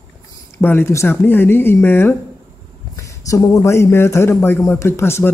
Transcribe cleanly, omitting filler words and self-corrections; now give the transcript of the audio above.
បាទលេខទូរស័ព្ទនេះហើយនេះ email សូមបងប្អូនវាយ email ត្រូវដើម្បីកុំឲ្យភ្លេច password។